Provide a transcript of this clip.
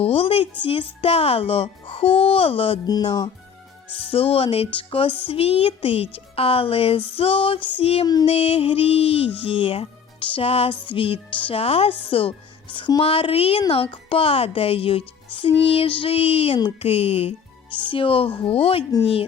Вулиці стало холодно. Сонечко світить, але зовсім не гріє. Час від часу з хмаринок падають сніжинки. Сьогодні